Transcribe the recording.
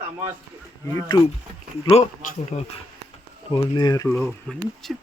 యూట్యూబ్లో చూడ కోనేరులో మంచి.